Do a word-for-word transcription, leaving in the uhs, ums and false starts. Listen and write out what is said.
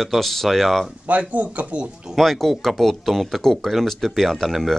Tossa ja Vai Kuukka puuttuu? Vain Kuukka puuttuu, mutta Kuukka ilmestyy pian tänne myöhemmin.